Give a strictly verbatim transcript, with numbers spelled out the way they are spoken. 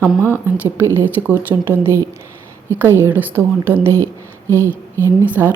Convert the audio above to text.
అమ్మా అని చెప్పి లేచి కూర్చుంటుంది. ఇక ఏడుస్తూ ఉంటుంది. ఏయ్, ఎన్నిసార్లు.